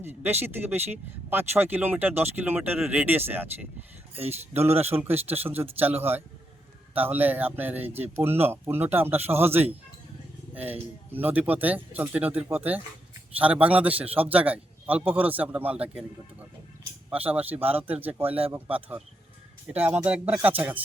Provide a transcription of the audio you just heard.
বেশি থেকে বেশি 5-6 কিলোমিটার 10 কিলোমিটারের রেডিয়াসে আছে। এই ডলুরা শুল্ক স্টেশন যদি চালু হয় তাহলে আপনার এই যে পণ্যটা আমরা সহজেই এই নদীপথে, চলতি নদীর পথে সারা বাংলাদেশের সব জায়গায় অল্প খরচে আমরা মালটা ক্যারিং করতে পারবো। পাশাপাশি ভারতের যে কয়লা এবং পাথর, এটা আমাদের একবারে কাছাকাছি।